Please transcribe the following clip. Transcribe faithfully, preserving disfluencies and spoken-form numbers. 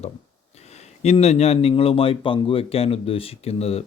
ഇന്ന് ഞാൻ നിങ്ങളുമായി പങ്കുവയ്ക്കാൻ ഉദ്ദേശിക്കുന്നത്.